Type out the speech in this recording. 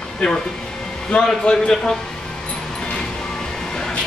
They were routed slightly different.